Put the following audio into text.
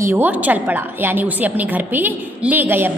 की ओर चल पड़ा, यानी उसे अपने घर पे ले गए।